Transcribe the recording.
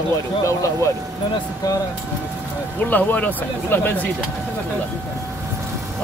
والو، لا والله والو. لا لا سكارة. والله والو صاحبي، والله ما نزيدها والله.